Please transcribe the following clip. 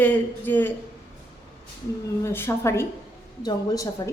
যে সাফারি, জঙ্গল সাফারি।